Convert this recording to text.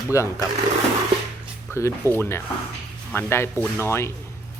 เบื้องกับ พื้นปูนเนี่ย มันได้ปูนน้อย